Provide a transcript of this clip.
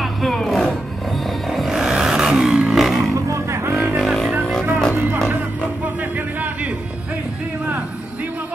Nosso conterrâneo da cidade de Grossos, mostrando sua potencialidade em cima de uma.